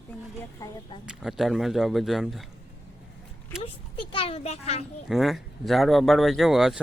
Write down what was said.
દેખાય હતા. અત્યારમાં જો આ બધું આમ તો. મુસ્તિકાનું દેખાય. હે, ઝાડવા બાડવા કેવું?